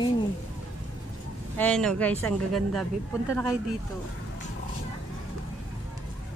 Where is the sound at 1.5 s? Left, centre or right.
Centre.